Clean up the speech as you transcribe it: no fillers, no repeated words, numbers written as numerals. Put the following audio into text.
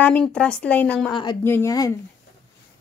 Maraming trust line ang maa-add nyo niyan.